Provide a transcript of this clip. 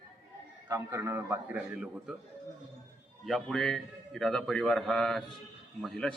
काम करणं बाकी राहिलेलं होतं. यापुढे इरादा परिवार हा महिला.